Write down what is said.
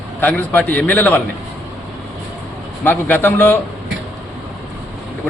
Congress party ఎమ్మెల్యేల వల్లనే. మాకు గతంలో.